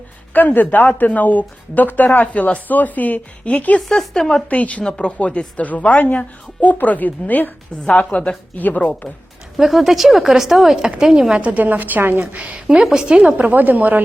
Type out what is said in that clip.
Кандидати наук, доктора філософії, які систематично проходять стажування у провідних закладах Європи. Викладачі використовують активні методи навчання. Ми постійно проводимо.